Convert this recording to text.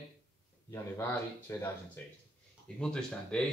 Januari 2017. Ik moet dus naar deze.